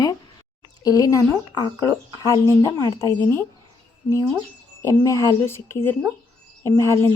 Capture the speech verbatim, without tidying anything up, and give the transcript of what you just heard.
ಇಲ್ಲಿ ನಾನು ಆಕಳು ಹಾಲಿನಿಂದ ಮಾಡ್ತಾಯಿದ್ದೀನಿ. ನೀವು ಎಮ್ಮೆ ಹಾಲು ಸಿಕ್ಕಿದ್ರೂ ಎಮ್ಮೆ ಹಾಲಿನಿಂದ.